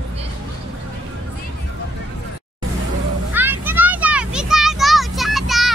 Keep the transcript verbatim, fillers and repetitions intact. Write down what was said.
Arkadaşlar, bir karga uçakta.